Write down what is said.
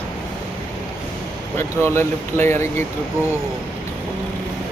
மெட்ரோவில் லிஃப்ட்டில் இறங்கிட்டு இருக்கோம்.